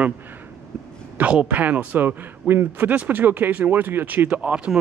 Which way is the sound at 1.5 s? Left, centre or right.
Right.